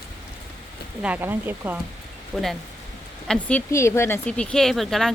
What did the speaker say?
อีหลากำลังเก็บของผู้นั้น อันซิดพี่เพิ่นอันซิดพี่เคเพิ่นกำลัง